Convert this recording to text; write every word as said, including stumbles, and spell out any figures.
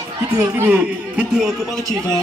Kính thưa quý vị, kính thưa cô bác anh chị và.